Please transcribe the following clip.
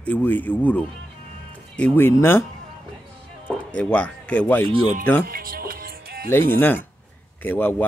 Ewé ewúro, ewé iná, ẹ̀wà, kẹwàá ewé ọ̀dán. Lẹ́yìn náà kẹwàá wá.